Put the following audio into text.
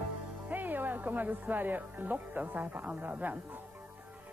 Hej och välkomna till Sverigelotten så här på andra advent.